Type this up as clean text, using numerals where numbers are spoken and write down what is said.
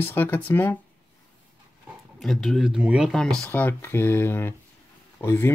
המשחק עצמו, דמויות מהמשחק, אויבים.